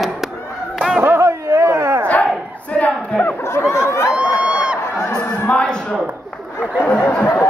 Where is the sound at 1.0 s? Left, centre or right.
Right.